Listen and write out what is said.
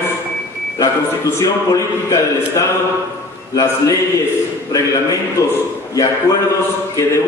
La Constitución Política del Estado, las leyes, reglamentos y acuerdos que de